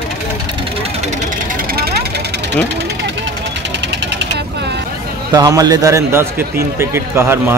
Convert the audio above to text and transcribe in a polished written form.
तो हमन ले धरेन 10 के तीन पैकेट कहर महर।